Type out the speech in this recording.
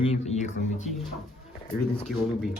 Їх ті віденські голубі.